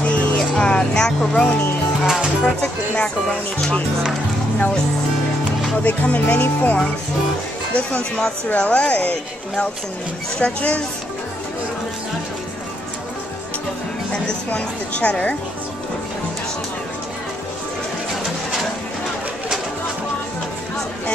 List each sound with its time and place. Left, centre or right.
0.0 s music: left
0.6 s music: centre
1.3 s speech: left
5.8 s speech: left
7.7 s speech: left
10.4 s speech: left
14.1 s speech: left